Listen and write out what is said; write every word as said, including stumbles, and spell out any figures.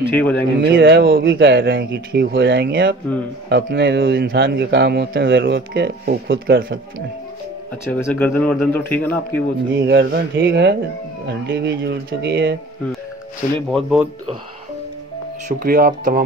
ठीक हो जाएंगे। उम्मीद है, वो भी कह रहे हैं कि ठीक हो जाएंगे आप। अपने जो इंसान के काम होते हैं ज़रूरत के, वो खुद कर सकते हैं। अच्छा, वैसे गर्दन वर्दन तो ठीक है ना आपकी? वो जी गर्दन ठीक है, हड्डी भी जुड़ चुकी है। चलिए, बहुत बहुत शुक्रिया आप तमाम।